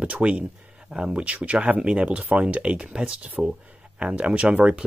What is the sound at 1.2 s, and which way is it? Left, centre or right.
Speech, right.